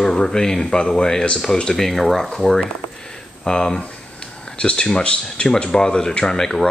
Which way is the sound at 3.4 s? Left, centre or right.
Centre.